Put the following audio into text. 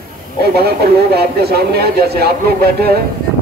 और वहां पर लोग आपके सामने हैं, जैसे आप लोग बैठे हैं।